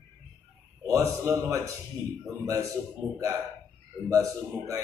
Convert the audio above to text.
Ghuslul wajhi, membasuh muka. Membasuh muka.